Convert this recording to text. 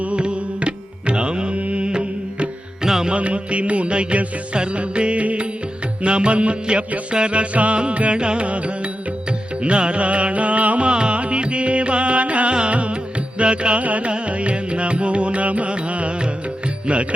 నం నమంతి మునయః సర్వే నమంత్యప్సరసాంగణాః నరాణామాదిదేవానాం నకారాయ నమో నమః.